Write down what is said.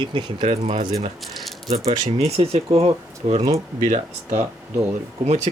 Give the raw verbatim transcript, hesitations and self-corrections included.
Інтернет-магазинах, за перший місяць якого повернув біля ста доларів. Кому цікаво,